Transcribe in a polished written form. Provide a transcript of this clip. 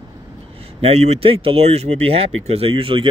Now, you would think the lawyers would be happy because they usually get